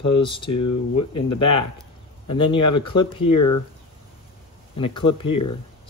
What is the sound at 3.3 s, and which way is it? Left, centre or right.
Speech, left.